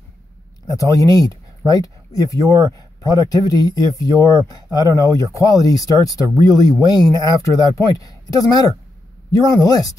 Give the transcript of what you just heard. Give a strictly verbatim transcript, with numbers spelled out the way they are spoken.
That's all you need, right? If your productivity, if your, I don't know, your quality starts to really wane after that point, it doesn't matter. You're on the list.